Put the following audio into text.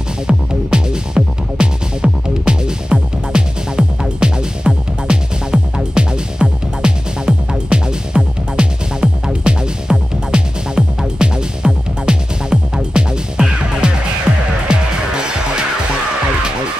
(no speech)